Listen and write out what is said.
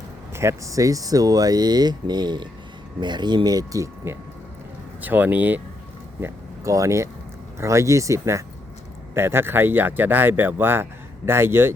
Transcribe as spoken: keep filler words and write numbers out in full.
แคทสวยๆ นี่แมรี่เมจิกเนี่ย ช่อนี้ เนี่ยกอนี้ ร้อยยี่สิบนะ แต่ถ้าใครอยากจะได้แบบว่าได้เยอะ